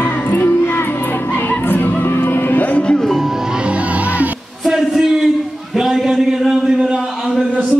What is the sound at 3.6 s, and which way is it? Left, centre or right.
Music, right.